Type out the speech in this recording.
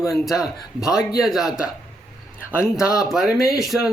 ಭಾಗ್ಯದಾತ. ಅಂಥ ಪರಮೇಶ್ವರನ.